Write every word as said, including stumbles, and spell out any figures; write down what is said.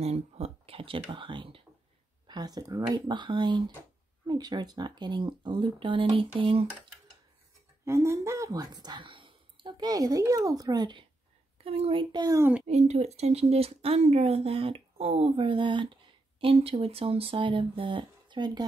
Then put, catch it behind. Pass it right behind. Make sure it's not getting looped on anything. And then that one's done. Okay, the yellow thread coming right down into its tension disc, under that, over that, into its own side of the thread guide.